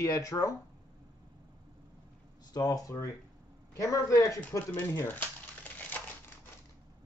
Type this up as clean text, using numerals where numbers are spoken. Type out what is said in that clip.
Pietro. Staal Fleury. Can't remember if they actually put them in here.